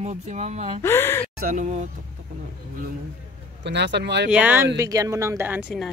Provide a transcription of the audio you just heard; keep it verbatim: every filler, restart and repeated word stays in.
Move si mama. Sa ano mo, tuktok na ulo mo. Punasan mo alcohol. Yan, bigyan mo ng daan si nanay.